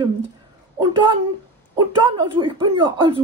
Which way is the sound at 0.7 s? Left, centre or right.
Centre.